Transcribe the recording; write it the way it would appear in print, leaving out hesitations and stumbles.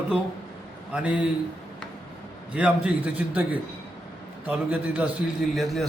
करतो आणि जे आमचे हितचिंतक आहेत, तालुक्यातील असतील, जिल्ह्यातले.